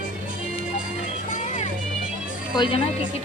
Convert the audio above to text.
ওই জন্য টিকিট।